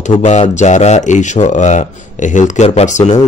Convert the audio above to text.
অথবা যারা এই health care personnel.